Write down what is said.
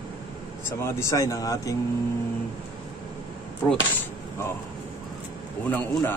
Sa mga design ng ating fruits. Oh. Unang-una.